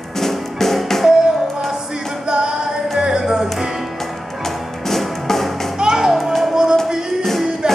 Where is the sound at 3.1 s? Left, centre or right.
Right.